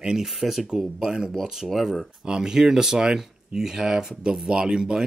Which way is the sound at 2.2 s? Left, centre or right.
Centre.